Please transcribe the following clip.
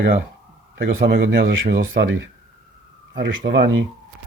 Tego samego dnia żeśmy zostali aresztowani.